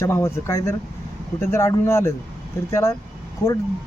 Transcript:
भावाचं काय जर कुठं जर आढळून आलं तर त्याला कोर्ट.